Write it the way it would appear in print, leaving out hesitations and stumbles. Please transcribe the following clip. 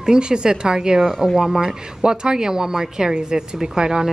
I think she said Target or Walmart. Well, Target and Walmart carries it, to be quite honest.